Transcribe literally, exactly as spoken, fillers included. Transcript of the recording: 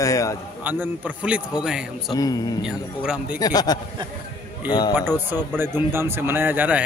है आज? आनंद प्रफुल्लित हो गए हैं हम सब यहाँ का प्रोग्राम देख के। ये पाटोत्सव बड़े धूमधाम से मनाया जा रहा है।